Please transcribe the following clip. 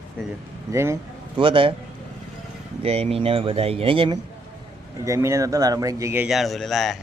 જયમીન, તું હતા? જયમીન, અમે બધા આવી ગયા નહીં? જયમીન, જયમીને નતો લાડો, પણ એક જગ્યાએ જાણતો એટલે લાયા.